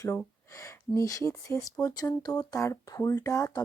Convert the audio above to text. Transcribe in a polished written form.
নিশীথ শেষ পর্যন্ত তার ফুলটা।